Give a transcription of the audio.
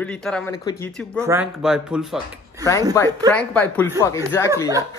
Really thought I'm gonna quit YouTube, bro? Prank by Pulfuck. Prank by Pulfuck, exactly. Yeah.